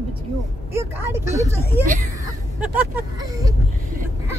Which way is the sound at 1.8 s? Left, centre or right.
Centre.